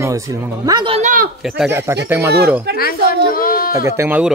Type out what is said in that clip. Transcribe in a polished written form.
No, decirle mango no. Mango no. Que hasta que estén maduros. Mango no. Hasta que estén maduros.